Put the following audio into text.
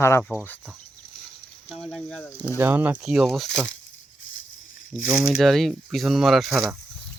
খারাপ অবস্থা, দেখো না কি অবস্থা, জমিদারি পিছন মারা সারা।